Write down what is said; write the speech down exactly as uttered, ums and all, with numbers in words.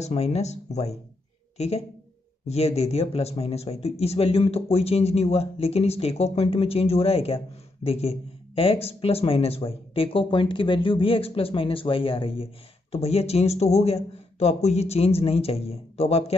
Minus Y, ठीक है, ये दे दिया plus minus Y. तो इस वैल्यू में तो कोई चेंज नहीं हुआ, लेकिन इस take off point में चेंज हो रहा है क्या? देखिए x plus minus y, take off point की वैल्यू भी x plus minus Y आ रही है, तो भैया चेंज तो हो गया। तो आपको ये चेंज नहीं चाहिए, तो अब आप क्या